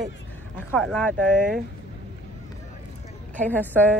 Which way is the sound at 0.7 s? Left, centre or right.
Centre.